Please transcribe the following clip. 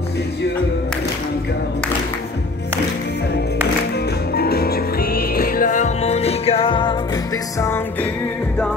Ses yeux un cœur. J'ai pris l'harmonica, descendu dans.